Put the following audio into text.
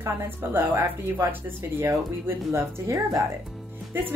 Comments below after you've watched this video. We would love to hear about it. This